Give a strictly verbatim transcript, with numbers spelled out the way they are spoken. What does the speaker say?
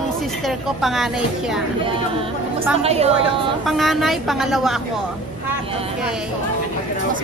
Sister ko, panganay siya. Yeah. Kumusta kayo? Panganay, pangalawa ako. Okay.